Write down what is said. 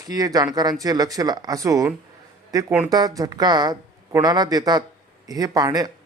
जाणकारांचे लक्ष असून ते कोणता झटका कोणाला देतात हे पाहणे.